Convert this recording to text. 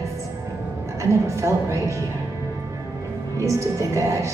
I never felt right here. Used to think I actually.